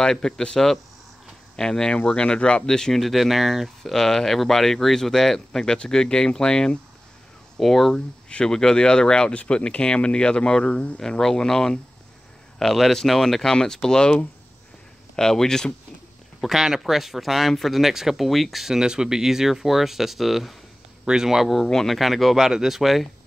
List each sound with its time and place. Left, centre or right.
0.0 s speech: centre
8.3 s speech: left
11.0 s speech: centre
16.3 s speech: centre
18.8 s speech: centre
21.0 s speech: centre
21.6 s speech: centre